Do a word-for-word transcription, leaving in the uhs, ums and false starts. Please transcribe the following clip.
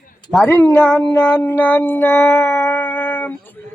தரின்னான்.